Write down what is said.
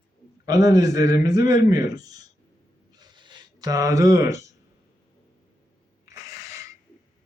Analizlerimizi vermiyoruz. Daha dur.